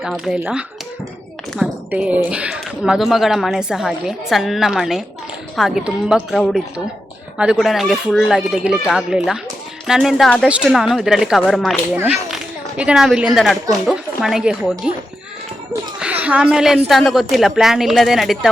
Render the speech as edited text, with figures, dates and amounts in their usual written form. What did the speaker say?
ಆಗಲಿಲ್ಲ. ಮತ್ತು ಮದುಮಗಳ ಮನೆ ಸಹ ಹಾಗೆ, ಸಣ್ಣ ಮನೆ, ಹಾಗೆ ತುಂಬ ಕ್ರೌಡ್ ಇತ್ತು. ಅದು ಕೂಡ ನನಗೆ ಫುಲ್ಲಾಗಿ ತೆಗಿಲಿಕ್ಕೆ ಆಗಲಿಲ್ಲ. ನನ್ನಿಂದ ಆದಷ್ಟು ನಾನು ಇದರಲ್ಲಿ ಕವರ್ ಮಾಡಿದ್ದೇನೆ. ಈಗ ನಾವು ಇಲ್ಲಿಂದ ನಡ್ಕೊಂಡು ಮನೆಗೆ ಹೋಗಿ ಆಮೇಲೆ ಎಂತ ಅಂತ ಗೊತ್ತಿಲ್ಲ, ಪ್ಲ್ಯಾನ್ ಇಲ್ಲದೆ ನಡೀತಾ.